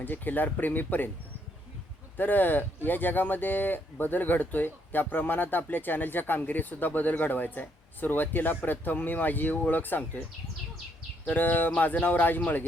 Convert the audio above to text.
म्हणजे खिलार प्रेमीपर्यंत. तर या जगामध्ये बदल घडतोय, त्या प्रमाणात आपल्या चॅनलच्या कामगिरीतसुद्धा बदल घडवायचा आहे. सुरुवातीला प्रथम मी माझी ओळख सांगतोय. तर माझं नाव राज मळगे.